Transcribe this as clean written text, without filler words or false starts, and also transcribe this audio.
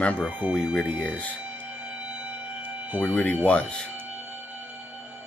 Remember who he really is, who he really was.